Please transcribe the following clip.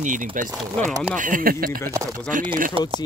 Eating vegetables. No, I'm not only eating vegetables. I'm eating protein.